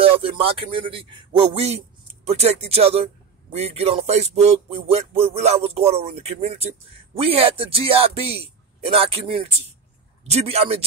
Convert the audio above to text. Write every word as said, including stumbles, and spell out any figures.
Of in my community where we protect each other. We get on Facebook. We went, we realize what's going on in the community. We had the G I B in our community. G B, I mean.